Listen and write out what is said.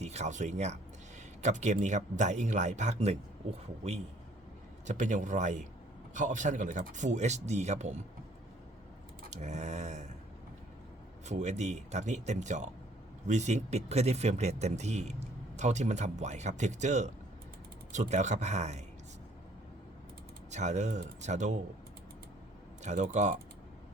สีขาวสวยงาม กับเกมนี้ครับ Dying Light ภาค 1 โอ้โห จะเป็นอย่างไร เข้า option ก่อนเลยครับ Full HD ครับผมFull HD ตามนี้เต็มจอ VSync ปิดเพื่อได้frame rate เต็มที่ เท่าที่มันทำไหวครับ Texture สุดแล้วครับ High Shadow ก็